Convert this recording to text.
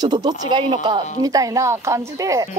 ちょっとどっちがいいのかみたいな感じで。